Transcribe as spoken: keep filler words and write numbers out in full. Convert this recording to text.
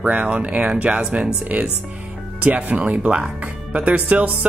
Brown and Jasmine's is definitely black. But they're still so